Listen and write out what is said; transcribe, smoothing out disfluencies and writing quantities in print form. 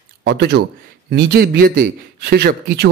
অথচ নিজের বিয়েতে সেসব কিছু।